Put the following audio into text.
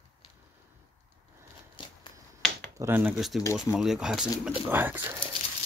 Todennäköisesti vuosimallia 88.